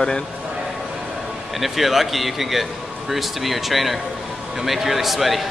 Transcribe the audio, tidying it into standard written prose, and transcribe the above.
In. And if you're lucky, you can get Bruce to be your trainer. He'll make you really sweaty.